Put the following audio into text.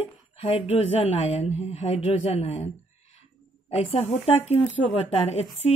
Hydrogen ion है, hydrogen ion. ऐसा होता क्यों सो बता रहे। HCl।